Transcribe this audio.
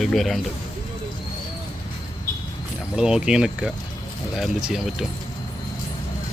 വരാണ്ട്. നമ്മൾ നോക്കി ഇങ്ങനെ നിൽക്കുക, അല്ലാതെ എന്ത് ചെയ്യാൻ പറ്റും?